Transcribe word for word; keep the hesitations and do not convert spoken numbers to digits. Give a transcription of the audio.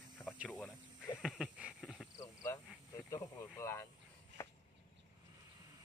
អត់ជ្រក់ណា Sumpah, tutup pelan.